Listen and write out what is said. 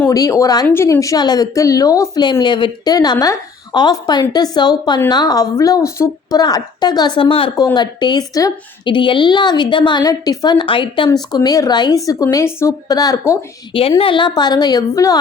மூடி ஒரு 5 நிமிஷம் அளவுக்கு லோ ஃப்ளேமில் விட்டு நம்ம ஆஃப் பண்ணிட்டு சர்வ் பண்ணால் அவ்வளோ சூப்பராக அட்டகாசமாக இருக்கும் உங்கள் டேஸ்ட்டு. இது எல்லா விதமான டிஃபன் ஐட்டம்ஸ்க்குமே ரைஸுக்குமே சூப்பராக இருக்கும். எண்ணெய்லாம் பாருங்கள் எவ்வளோ.